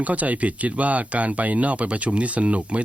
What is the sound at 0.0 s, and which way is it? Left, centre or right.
Speech, right.